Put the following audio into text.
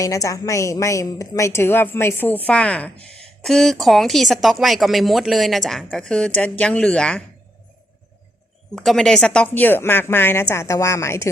นะจ๊ะไม่ถือว่าไม่ฟูฟ้า คือของที่สต็อกไว้ก็ไม่หมดเลยนะจ๊ะก็คือจะยังเหลือ ก็ไม่ได้สต็อกเยอะมากมายนะจ๊ะแต่ว่าหมายถึง